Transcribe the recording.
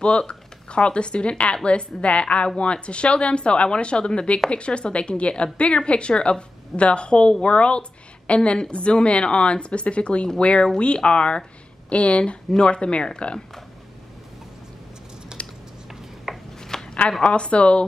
book called the Student Atlas that I want to show them. So I want to show them the big picture so they can get a bigger picture of the whole world and then zoom in on specifically where we are in North America. I've also